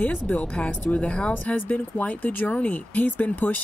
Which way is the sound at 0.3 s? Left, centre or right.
Left.